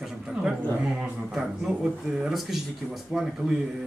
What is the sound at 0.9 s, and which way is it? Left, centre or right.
Speech, centre.